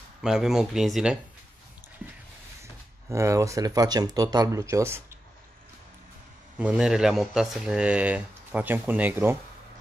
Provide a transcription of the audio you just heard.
Mai avem oglinzile. O să le facem tot alb lucios. Mânerele am optat să le facem cu negru.